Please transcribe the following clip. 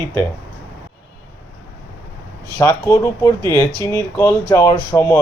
সাঁকোর উপর দিয়ে চিনির কল যাওয়ার সময়।